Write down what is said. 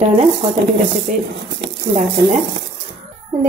ആണ് authentic recipe ഉണ്ടാക്കുന്നത്.